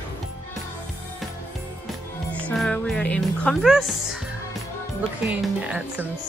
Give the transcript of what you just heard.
So we are in Converse, looking at some